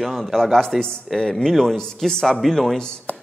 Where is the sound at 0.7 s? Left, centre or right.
Centre.